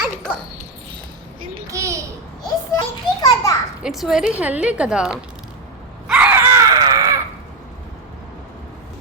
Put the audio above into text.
It's very healthy కదా.